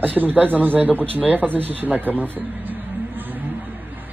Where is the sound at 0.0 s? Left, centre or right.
Right.